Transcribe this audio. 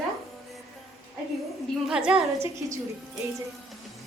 আর কি গো? ডিম ভাজা আর হচ্ছে খিচুড়ি, এই যে।